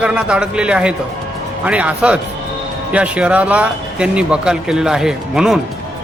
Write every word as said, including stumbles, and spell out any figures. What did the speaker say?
प्रकरणात अडकलेले आहेत आणि असंच या शहराला त्यांनी बकाल केलेलं आहे. म्हणून.